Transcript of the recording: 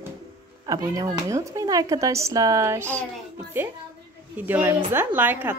Abone olmayı unutmayın arkadaşlar. Evet. Bir de videolarımıza like.